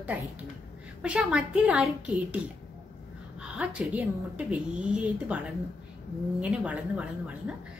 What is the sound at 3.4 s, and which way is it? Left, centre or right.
Speech, centre.